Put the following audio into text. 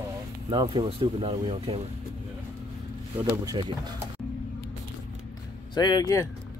Now I'm feeling stupid now that we on camera. Yeah. Go double check it. Say it again.